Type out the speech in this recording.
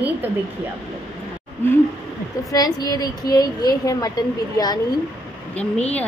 तो देखिए आप लोग। तो फ्रेंड्स ये देखिए, ये है मटन बिरयानी यम्मी।